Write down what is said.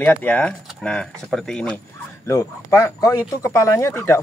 Lihat ya. Nah, seperti ini. Loh, Pak, kok itu kepalanya tidak